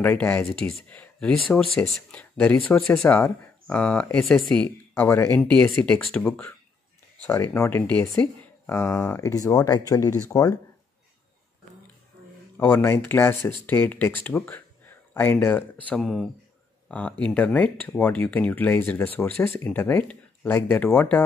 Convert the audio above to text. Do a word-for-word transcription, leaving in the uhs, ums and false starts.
Write as it is. Resources. The resources are uh, S S C, our N T S C textbook. Sorry, not N T S C. Uh, it is what actually it is called, our ninth class state textbook, and uh, some uh, internet, what you can utilize the sources, internet, like that. What are